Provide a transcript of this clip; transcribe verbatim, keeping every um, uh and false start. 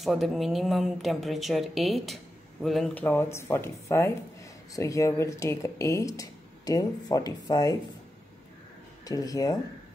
For the minimum temperature eight, woolen cloths forty-five. So here we'll take eight till forty-five till here.